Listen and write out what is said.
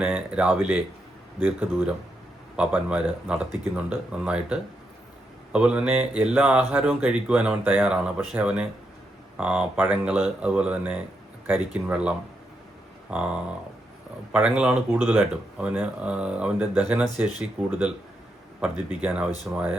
രാവിലെ ദീർഘദൂരം പാപ്പാന്മാർ നടത്തിക്കുന്നുണ്ട് നന്നായിട്ട്. അതുപോലെ തന്നെ എല്ലാ ആഹാരവും കഴിക്കുവാൻ അവൻ തയ്യാറാണ്. പക്ഷേ അവന് പഴങ്ങൾ, അതുപോലെ തന്നെ കരിക്കിൻ വെള്ളം, പഴങ്ങളാണ് കൂടുതലായിട്ടും അവന് അവന്റെ ദഹനശേഷി കൂടുതൽ വർദ്ധിപ്പിക്കാൻ ആവശ്യമായ.